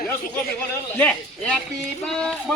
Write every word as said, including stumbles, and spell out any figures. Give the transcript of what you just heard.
લે. હેપી.